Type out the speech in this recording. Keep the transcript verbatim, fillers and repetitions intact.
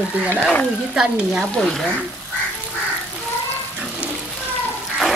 விட்டீங்கன்னா உருகி தண்ணியாக போயிடும்.